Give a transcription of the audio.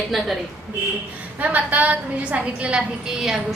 करेल. बिलकुल. मॅम, आता तुम्ही जे सांगितलेलं आहे की या गोष्टी.